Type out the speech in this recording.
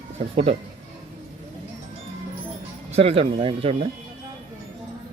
Sir photo ఒకసారి చూడండి, ఇక్కడ చూడండి.